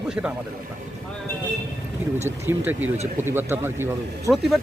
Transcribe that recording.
সেটা আমাদের ব্যাপার। কি রয়েছে থিমটা, কি রয়েছে প্রতিবাদটা আপনার কিভাবে হচ্ছে? প্রতিবাদ।